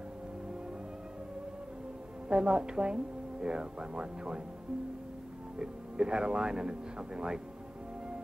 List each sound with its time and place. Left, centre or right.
2.2 s a woman's voice: right
5.6 s a woman's voice: right